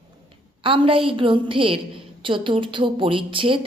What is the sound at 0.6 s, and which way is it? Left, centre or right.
Speech, right.